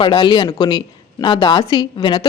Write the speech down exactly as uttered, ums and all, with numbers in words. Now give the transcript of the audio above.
పడాలి అనుకుని నా దాసి వినత.